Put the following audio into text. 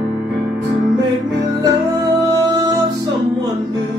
To make me love someone new.